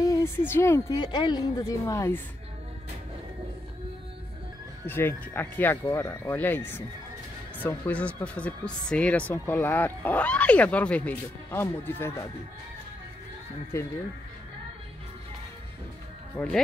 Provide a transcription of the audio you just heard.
Esse, gente, é lindo demais. Gente, aqui agora, olha isso. São coisas para fazer pulseira, são colar. Ai, adoro vermelho. Amo de verdade. Entendeu? Olha.